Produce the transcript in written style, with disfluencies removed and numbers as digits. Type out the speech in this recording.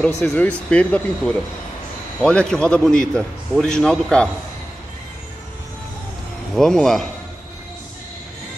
Para vocês verem o espelho da pintura. Olha que roda bonita, original do carro. Vamos lá.